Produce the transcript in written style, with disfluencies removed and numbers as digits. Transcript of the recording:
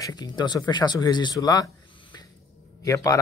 Aqui. Então se eu fechasse o registro lá, ia parar.